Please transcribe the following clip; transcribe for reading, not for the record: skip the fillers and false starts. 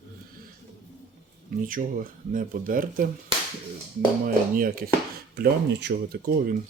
Нічого не подерте, немає ніяких плям, нічого такого. Він